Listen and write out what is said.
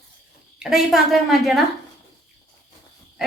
എടാ, ഈ പാത്രം മാറ്റിയടാ.